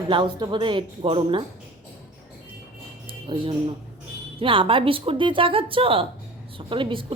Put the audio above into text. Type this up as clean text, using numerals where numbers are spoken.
ব্লাউজটা বোধহয় একটু গরম না, ওই জন্য। তুমি আবার বিস্কুট দিয়ে চা খাচ্ছ? সকালে বিস্কুট।